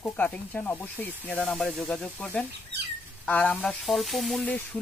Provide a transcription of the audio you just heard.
Cutting চান অবশ্যই স্ক্রিনে দেওয়া নাম্বারে যোগাযোগ করবেন। আর আমরা স্বল্প মূল্যে।